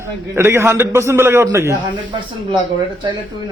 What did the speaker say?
এটা কি 100% black out নাকি? 100% ব্ল্যাক আউট। এটা চাইলে 2।